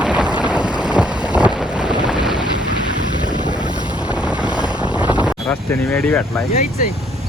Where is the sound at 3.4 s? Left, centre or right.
Centre.